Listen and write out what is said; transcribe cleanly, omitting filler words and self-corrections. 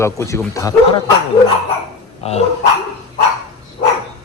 갖고 지금 다 팔았다고. 아.